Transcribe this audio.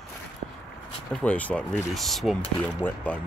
Everywhere is like really swampy and wet though.